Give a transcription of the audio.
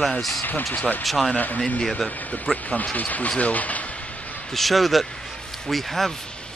As countries like China and India, the BRIC countries, Brazil, to show that we have